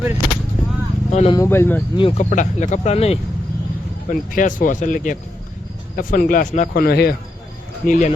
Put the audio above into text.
આના મોબાઈલમાં ન્યૂ કપડાં, એટલે કપડાં નહીં પણ ફેસ વોશ, એટલે કે ટફન ગ્લાસ નાખવાનો છે નીલિયાનો.